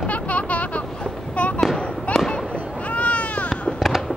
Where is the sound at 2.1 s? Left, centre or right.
Left.